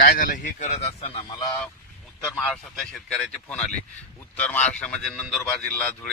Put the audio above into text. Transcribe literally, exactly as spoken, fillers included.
काय झालं, हे करत असताना मला उत्तर महाराष्ट्रातल्या शेतकऱ्याचे फोन आले. उत्तर महाराष्ट्रामध्ये नंदुरबार जिल्हा, धुळे.